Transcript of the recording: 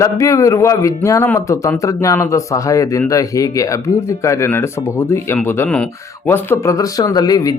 ಲಭ್ಯವಿರುವ ವಿಜ್ಞಾನ ಮತ್ತು ತಂತ್ರಜ್ಞಾನದ ಸಹಾಯದಿಂದ ಹೇಗೆ ಅಭಿವೃದ್ಧಿ ಕಾರ್ಯ ನಡೆಸಬಹುದು ಎಂಬುದನ್ನು ವಸ್ತು ಪ್ರದರ್ಶನದಲ್ಲಿ.